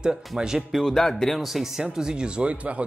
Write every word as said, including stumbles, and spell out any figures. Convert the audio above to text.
Uma G P U da Adreno seiscentos e dezoito, vai rodar